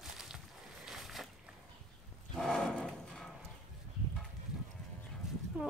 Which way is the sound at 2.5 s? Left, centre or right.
Centre.